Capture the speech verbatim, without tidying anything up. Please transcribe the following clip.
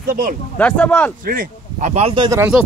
Ball. That's the ball. Srini, ఆ ball తో అయితే రన్స్.